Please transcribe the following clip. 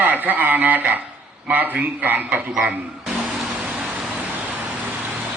ราชอาณาจักรมาถึงการปัจจุบัน